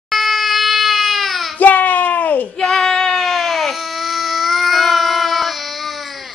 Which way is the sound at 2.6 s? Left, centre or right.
Centre.